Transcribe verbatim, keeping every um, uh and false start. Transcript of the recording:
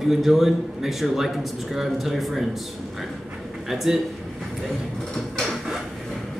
If you enjoyed, make sure to like and subscribe and tell your friends. All right, that's it. Thank you.